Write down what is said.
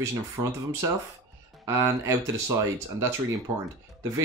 Vision in front of himself and out to the sides, and that's really important. The